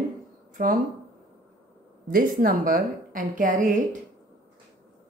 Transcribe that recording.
From this number and carry it.